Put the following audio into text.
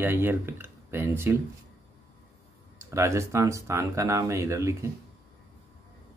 Pencil. Rajasthan स्थान का नाम है, इधर लिखें।